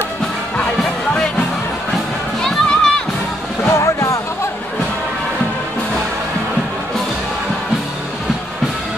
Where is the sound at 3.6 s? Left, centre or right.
Left.